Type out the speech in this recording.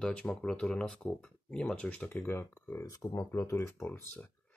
Dać makulaturę na skup. Nie ma czegoś takiego jak skup makulatury w Polsce.